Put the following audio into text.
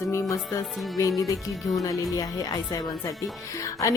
मी मस्त अशी वेणी देखील घेऊन आलेली आहे आईसाहेबांसाठी. आणि